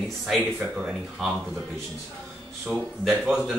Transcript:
Side effect or any harm to the patients. So that was done.